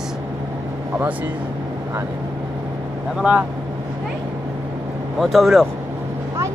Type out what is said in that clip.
Ama siz hani. Değil mi la? Ne? Motovlog.